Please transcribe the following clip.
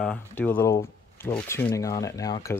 Do a little tuning on it now because